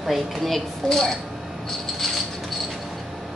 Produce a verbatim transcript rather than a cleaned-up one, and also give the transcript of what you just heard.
Play Connect Four.